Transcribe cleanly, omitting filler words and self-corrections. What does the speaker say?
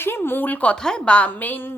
মূল কথায় বা মেইন।